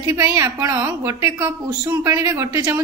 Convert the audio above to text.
ସେଥିପାଇଁ ଆପଣ 1 କପ୍ ଉଷୁମ ପାଣିରେ 1 ଚାମଚ।